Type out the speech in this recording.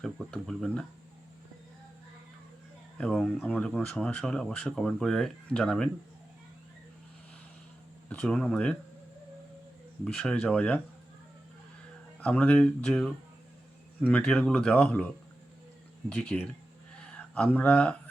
করতে ভুলবেন না এবং আমাদের কোনো সমস্যা হলে অবশ্যই কমেন্ট করে জানাবেন। চলুন আমাদের বিষয়ে যাওয়া যাক। আপনাদের যে মেটেরিয়ালগুলো দেওয়া হলো জিকের, আমরা।